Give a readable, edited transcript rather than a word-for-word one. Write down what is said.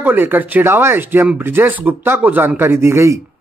को लेकर चिड़ावा एसडीएम ब्रजेश गुप्ता को जानकारी दी गई।